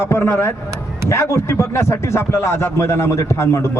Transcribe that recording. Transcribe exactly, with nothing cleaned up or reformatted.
वापरणार आहेत. ह्या गोष्टी बघण्यासाठीच आपल्याला आझाद मैदानामध्ये ठाण मांडून.